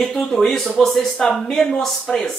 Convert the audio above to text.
E tudo isso você está menosprezando.